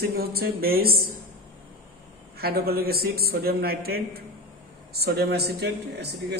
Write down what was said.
Recipe হচ্ছে base, hydrochloric acid, sodium nitrate, sodium acetate, acetic.